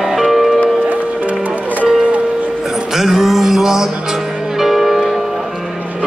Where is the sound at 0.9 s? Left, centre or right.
Right.